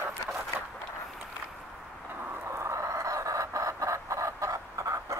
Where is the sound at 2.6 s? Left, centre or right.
Right.